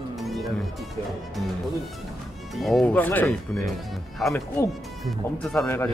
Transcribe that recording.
이라는 것도 있어요. 저는 이 무광을 어우, 색상 이쁘네요. 다음에 꼭 검투사로 해가지고.